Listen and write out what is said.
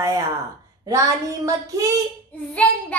आया। रानी मक्खी जिंदा।